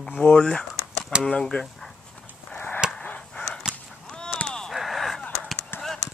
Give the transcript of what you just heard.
Ball.